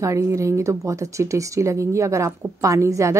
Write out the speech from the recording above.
गाढ़ी रहेंगी तो बहुत अच्छी टेस्टी लगेंगी। अगर आपको पानी ज़्यादा